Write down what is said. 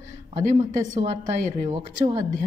అదే మత్తయి సువార్త 21వ అధ్యాయం.